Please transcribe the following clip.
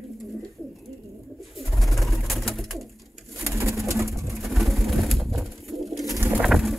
(no speech)